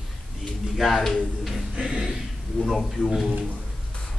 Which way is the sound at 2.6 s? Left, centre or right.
Centre.